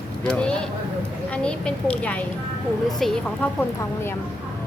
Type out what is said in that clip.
อันนี้เป็นปู่ใหญ่ปู่ฤาษีของพ่อพลทองเลียม